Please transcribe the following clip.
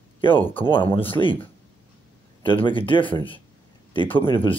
Yo, come on, I want to sleep. Doesn't make a difference. They put me in a position.